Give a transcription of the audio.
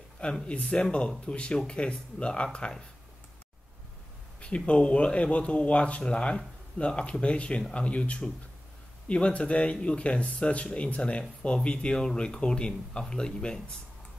An example to showcase the archive. People were able to watch live the occupation on YouTube. Even today, you can search the internet for video recording of the events.